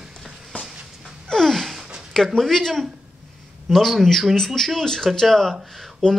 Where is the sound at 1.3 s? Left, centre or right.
Centre.